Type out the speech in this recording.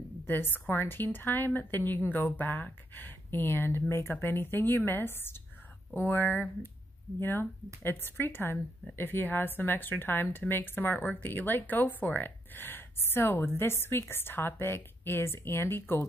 This quarantine time, then you can go back and make up anything you missed, or, you know, it's free time. If you have some extra time to make some artwork that you like, go for it. So this week's topic is Andy Goldsworthy.